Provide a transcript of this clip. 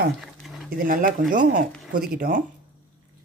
இது நல்லா கொஞ்சம் கொதிக்கிட்டோம்.